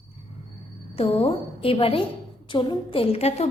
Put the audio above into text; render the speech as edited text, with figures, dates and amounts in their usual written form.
তো এবারে চলুন, তেলটা তো